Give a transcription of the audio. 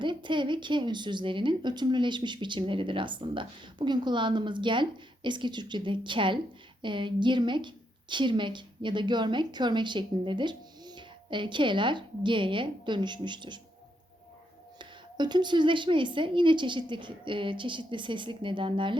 T ve K ünsüzlerinin ötümlüleşmiş biçimleridir aslında. Bugün kullandığımız gel, eski Türkçe'de kel, girmek, kirmek ya da görmek, körmek şeklindedir. K'ler G'ye dönüşmüştür. Ötümsüzleşme ise yine çeşitli seslik nedenlerle.